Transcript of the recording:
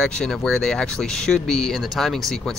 Of where they actually should be in the timing sequence.